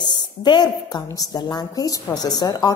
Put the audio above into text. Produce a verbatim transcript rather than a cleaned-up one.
There comes the language processor.